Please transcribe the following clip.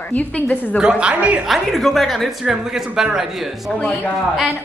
You think this is the worst part. Girl, I need to go back on Instagram and look at some better ideas. Oh my God. And